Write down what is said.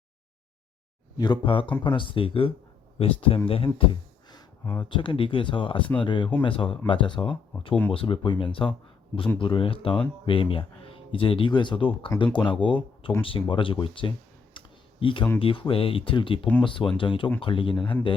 유로파 컨퍼런스 리그 웨스트햄 대 헨트. 최근 리그에서 아스널을 홈에서 맞아서 좋은 모습을 보이면서 무승부를 했던 웨햄이야. 이제 리그에서도 강등권하고 조금씩 멀어지고 있지. 이 경기 후에 이틀 뒤 본머스 원정이 조금 걸리기는 한데.